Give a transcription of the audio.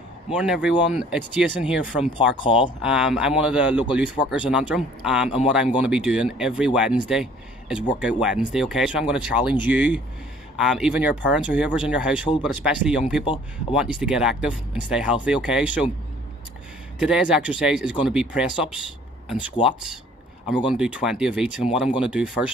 Morning everyone, it's Jason here from Parkhall. I'm one of the local youth workers in Antrim, and what I'm going to be doing every Wednesday is Workout Wednesday, okay? So I'm going to challenge you, even your parents or whoever's in your household, but especially young people. I want you to get active and stay healthy, okay? So today's exercise is going to be press-ups and squats, and we're going to do 20 of each. And what I'm going to do first